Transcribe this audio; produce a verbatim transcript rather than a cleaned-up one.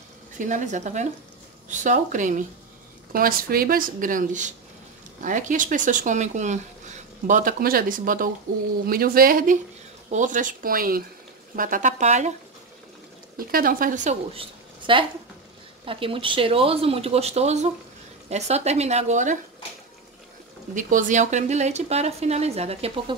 Finalizar, tá vendo? Só o creme, com as fibras grandes. Aí aqui as pessoas comem com... Bota, como eu já disse, bota o, o milho verde, outras põem batata palha. E cada um faz do seu gosto, certo? Tá aqui muito cheiroso, muito gostoso. É só terminar agora de cozinhar o creme de leite para finalizar. Daqui a pouco eu